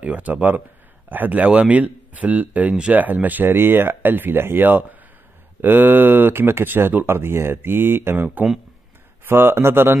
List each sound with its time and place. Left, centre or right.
0.0 s speech: centre